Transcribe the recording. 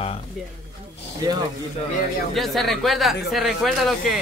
Viejo. Ya se recuerda lo que.